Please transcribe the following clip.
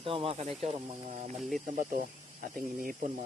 Ito mga ka-nature, mga maliliit na bato ating iniipon mga.